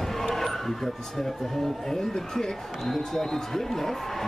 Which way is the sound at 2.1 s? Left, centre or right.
Centre.